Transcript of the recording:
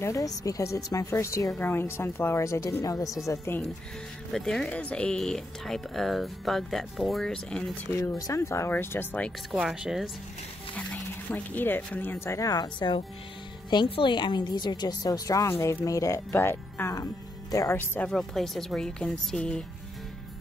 Notice, because it's my first year growing sunflowers, I didn't know this was a thing, but there is a type of bug that bores into sunflowers just like squashes, and they like eat it from the inside out. So thankfully, I mean, these are just so strong they've made it, but there are several places where you can see